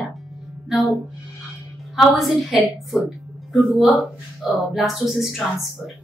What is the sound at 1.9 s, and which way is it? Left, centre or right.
Speech, centre.